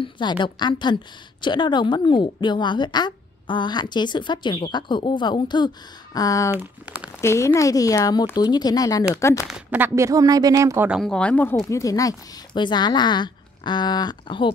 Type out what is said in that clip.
Giải độc an thần, chữa đau đầu mất ngủ, điều hòa huyết áp, hạn chế sự phát triển của các khối u và ung thư. Cái này thì một túi như thế này là nửa cân. Và đặc biệt hôm nay bên em có đóng gói một hộp như thế này với giá là hộp.